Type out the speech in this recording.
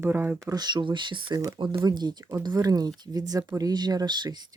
Обираю, прошу вищі сили, одведіть, одверніть від Запоріжжя рашистів.